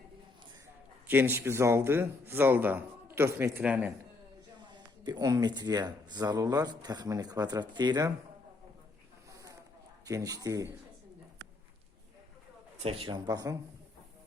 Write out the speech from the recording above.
Geniş bir zaldır. Zalda 4 metrənin bir 10 metriyə zal olar. Təxmini kvadrat deyirəm. Genişliyi çəkirəm, baxın.